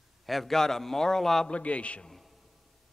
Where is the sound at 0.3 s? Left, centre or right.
Centre.